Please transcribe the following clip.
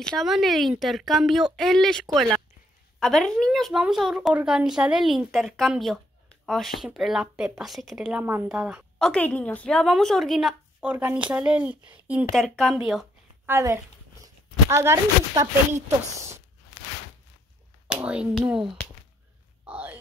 Organizaban el intercambio en la escuela. A ver, niños, vamos a organizar el intercambio. Ay, siempre la Pepa se cree la mandada. Ok, niños, ya vamos a organizar el intercambio. A ver, agarren sus papelitos. Ay, no. Ay.